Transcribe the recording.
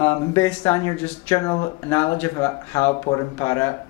Based on your just general knowledge of how Pormpuraaw